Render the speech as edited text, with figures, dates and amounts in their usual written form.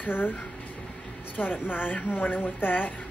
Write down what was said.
Started my morning with that.